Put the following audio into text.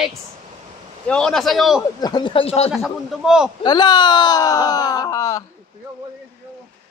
Ex! Ayoko na sa'yo! Ito na sa mundo mo! Hala! Sigaw mo, sige, sigaw mo.